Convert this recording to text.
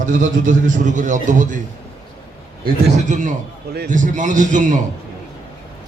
স্বাধীনতা যুদ্ধ থেকে শুরু করে অদ্যবধি এই দেশের জন্য, দেশের মানুষের জন্য।